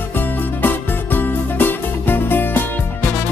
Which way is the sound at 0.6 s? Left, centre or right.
Left.